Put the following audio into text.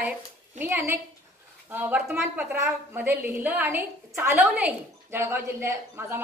मी अनेक वर्तमानपत्रामध्ये लिहिलं आणि चालवलेही. जळगाव जिल्ह्यात माझा.